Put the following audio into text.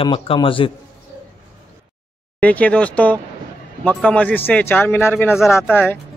मक्का मस्जिद। देखिए दोस्तों, मक्का मस्जिद से चार मीनार भी नज़र आता है।